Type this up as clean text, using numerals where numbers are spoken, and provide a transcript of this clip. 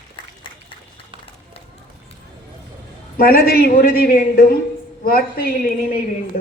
மனதில் உறுதி வேண்டும், வார்த்தையில் இனிமை வேண்டும்.